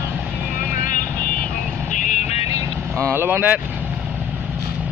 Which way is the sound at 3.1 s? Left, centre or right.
Right.